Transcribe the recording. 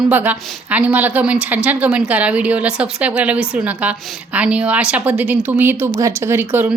बघा आणि मला कमेंट, छान छान कमेंट करा. व्हिडिओला सबस्क्राईब करायला विसरू नका आणि अशा पद्धतीने तुम्हीही तूप घरच्या घरी करून.